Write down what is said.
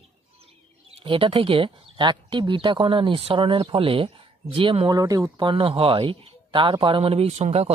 এটা থেকে একটি বিটা কণা নিঃসরণের ফলে যে মৌলটি উৎপন্ন হয় তার পারমাণবিক সংখ্যা কত?